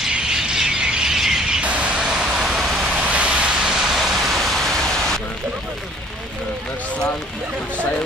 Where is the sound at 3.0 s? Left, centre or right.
Right; by 5.2 s centre.